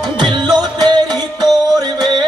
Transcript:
بلو تیری تور وے۔